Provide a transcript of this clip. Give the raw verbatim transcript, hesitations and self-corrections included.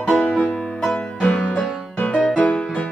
(no speech)